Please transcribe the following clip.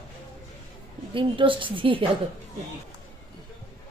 ডিম টোস্ট দিয়ে গেল।